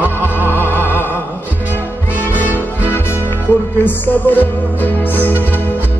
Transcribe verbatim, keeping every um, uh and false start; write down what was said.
Porque sabrás.